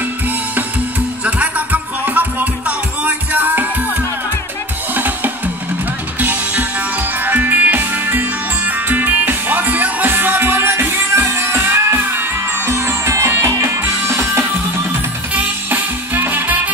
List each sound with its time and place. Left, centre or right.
1.2 s music: right
4.9 s drum: right
6.1 s music: right
15.3 s music: right